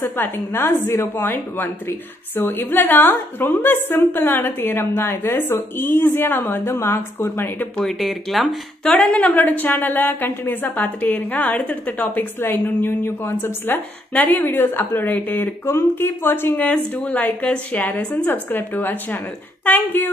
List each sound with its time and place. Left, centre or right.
0.0 s a woman's voice: left
7.7 s speech: centre
8.9 s a woman's voice: centre